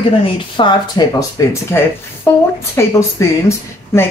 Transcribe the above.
We're going to need 5 tablespoons, okay? 4 tablespoons make